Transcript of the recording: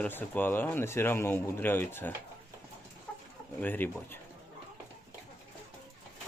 Розсипали, а вони все одно умудряються вигрібати.